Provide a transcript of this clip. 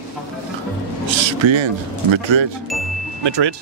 Spain, Madrid. Madrid.